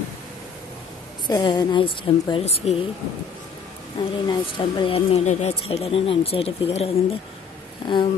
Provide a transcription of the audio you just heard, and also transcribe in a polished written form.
It's a nice temple. See, very nice temple. They are made a side and side figure and.